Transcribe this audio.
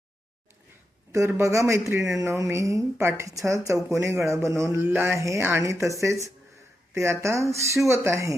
तर बघा मैत्रिणींनो, मी पाठीचा चौकोनी गळा बनवलेला आहे आणि तसेच ते आता शिवत आहे.